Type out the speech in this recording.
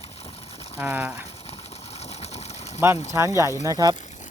บ้านช้างใหญ่นะครับ